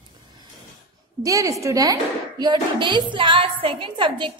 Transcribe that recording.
Dear student, your today's class second subject.